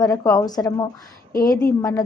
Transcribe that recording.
వరకు అవసరమో, ఏది మన.